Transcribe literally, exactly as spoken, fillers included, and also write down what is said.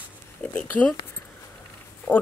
ये देखिए। और।